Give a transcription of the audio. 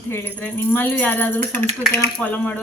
ಹೇಳಿದರೆ, ನಿಮ್ಮಲ್ಲೂ ಯಾರಾದರೂ ಸಂಸ್ಕೃತಿನ ಫಾಲೋ ಮಾಡೋ.